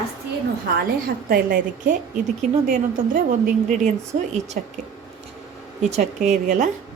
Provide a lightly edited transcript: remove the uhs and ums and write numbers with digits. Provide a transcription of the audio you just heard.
ಜಾಸ್ತಿ ಏನು ಹಾಲೇ ಹಾಕ್ತಾಯಿಲ್ಲ ಇದಕ್ಕೆ. ಇದಕ್ಕೆ ಇನ್ನೊಂದು ಏನು ಅಂತಂದರೆ ಒಂದು ಇಂಗ್ರೀಡಿಯೆಂಟ್ಸು ಈ ಚಕ್ಕೆ. ಈ ಚಕ್ಕೆ ಇದೆಯಲ್ಲ.